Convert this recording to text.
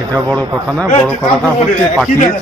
এটা বড় কথা না, বড় কথাটা হচ্ছে পাঠিয়েছে।